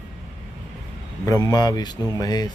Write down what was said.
Brahma, Vishnu, Mahesh.